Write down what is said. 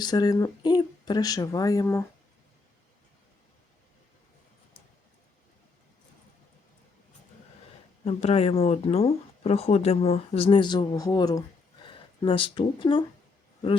Бісерину і пришиваємо. Набираємо одну, проходимо знизу вгору наступну.